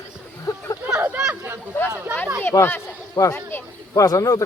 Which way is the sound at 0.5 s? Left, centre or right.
Left.